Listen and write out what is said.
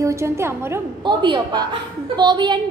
ହେଉଛନ୍ତି ଆମର ବବି ଅପା, ବବି ଆଣ୍ଡ।